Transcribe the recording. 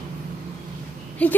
Hey.